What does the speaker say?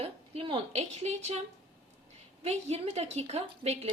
Limon ekleyeceğim ve 20 dakika bekleteceğim.